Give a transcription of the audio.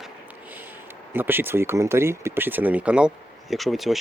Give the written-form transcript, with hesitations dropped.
Напишіть свої коментарі, підпишіться на мій канал, якщо ви цього